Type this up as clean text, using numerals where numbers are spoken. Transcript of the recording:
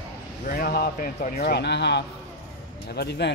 3.5, Anton, you're up. 3.5. You have advantage.